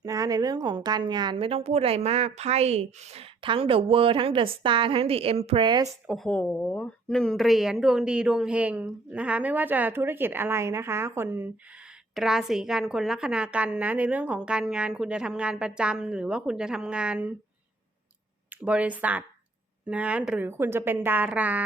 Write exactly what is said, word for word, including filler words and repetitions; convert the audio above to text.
นะคะในเรื่องของการงานไม่ต้องพูดอะไรมากไพ่ ทั้ง The World ทั้ง The Star ทั้ง The Empress โอ้โห หนึ่งเหรียญดวงดีดวงเฮงนะคะ ไม่ว่าจะธุรกิจอะไรนะคะ คน ราศีกันย์คนลัคนากันย์นะ ในเรื่องของการงานคุณจะทำงานประจำหรือว่าคุณจะทำงาน บริษัท นะหรือคุณจะเป็นดารา